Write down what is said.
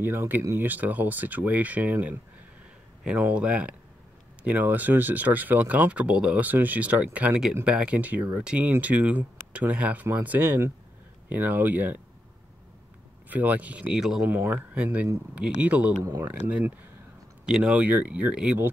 Getting used to the whole situation and all that. As soon as it starts feeling comfortable, though, as soon as you start kind of getting back into your routine 2.5 months in, you feel like you can eat a little more, and then you eat a little more, and then, you're able